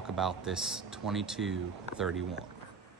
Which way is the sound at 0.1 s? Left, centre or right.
Centre.